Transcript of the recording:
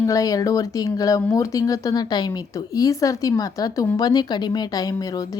2.5 ತಿಂಗಳ, 3 ತಿಂಗಳ ತನಕ ಟೈಮ್ ಇತ್ತು. ಈ ಸರ್ತಿ ಮಾತ್ರ ತುಂಬಾ ಕಡಿಮೆ ಟೈಮ್ ಇರೋದ್ರಿಂದ.